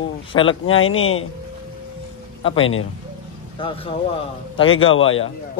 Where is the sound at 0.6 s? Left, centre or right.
Left.